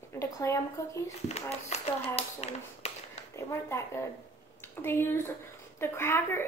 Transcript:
The clam cookies, I still have some. They weren't that good. They used the cracker.